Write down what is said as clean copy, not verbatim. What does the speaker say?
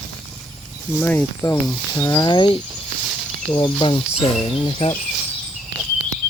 ไม่ต้องใช้ ตัวบังแสงนะครับ